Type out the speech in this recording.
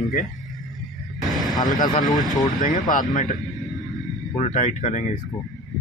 हल्का सा लूज छोड़ देंगे, बाद में फुल टाइट करेंगे इसको।